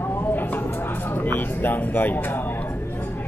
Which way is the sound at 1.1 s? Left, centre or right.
Left.